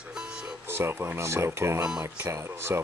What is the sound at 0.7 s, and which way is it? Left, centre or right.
Speech, right.